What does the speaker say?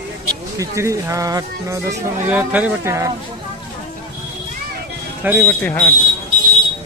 ᱠᱤᱪᱨᱤᱡ ᱦᱟᱴ, ᱱᱚᱣᱟ ᱫᱚ ᱛᱷᱟᱹᱨᱤ ᱵᱟᱹᱴᱤ ᱦᱟᱴ, ᱛᱷᱟᱹᱨᱤ ᱵᱟᱹᱴᱤ ᱦᱟᱴ᱾